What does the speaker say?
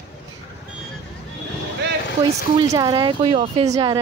कोई स्कूल जा रहा है, कोई ऑफिस जा रहा है।